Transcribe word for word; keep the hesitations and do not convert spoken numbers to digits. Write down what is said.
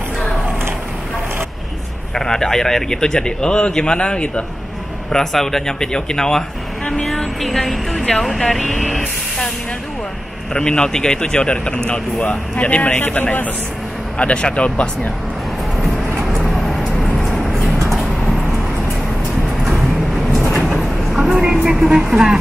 Karena ada air-air gitu jadi oh gimana gitu. Berasa udah nyampe di Okinawa. Terminal tiga itu jauh dari Terminal dua. Terminal tiga itu jauh dari Terminal dua. Ada Jadi mending kita naik bus. Ada shuttle busnya.